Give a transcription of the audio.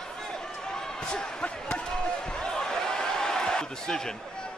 The decision.